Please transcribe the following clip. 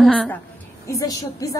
Роста и за счет.